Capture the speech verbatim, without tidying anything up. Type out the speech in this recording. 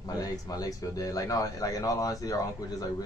My legs, my legs feel dead. Like no, like in all honesty, our uncle just like really.